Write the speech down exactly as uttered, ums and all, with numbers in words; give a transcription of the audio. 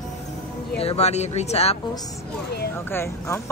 Yeah. Everybody agree to apples? Yeah. Okay. I'm